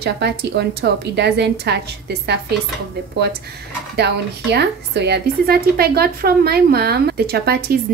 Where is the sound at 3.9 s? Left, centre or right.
Right.